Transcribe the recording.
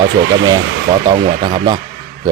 อโชคกับแม่ขอต่องวดนะครับเนาะ